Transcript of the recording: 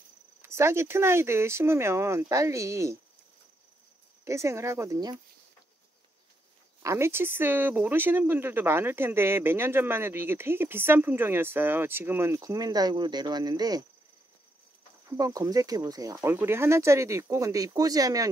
싹이 튼 아이들 심으면 빨리 깨생을 하거든요. 아메치스 모르시는 분들도 많을 텐데 몇 년 전만 해도 이게 되게 비싼 품종이었어요. 지금은 국민 다육으로 내려왔는데 한번 검색해 보세요. 얼굴이 하나짜리도 있고, 근데 잎꽂이하면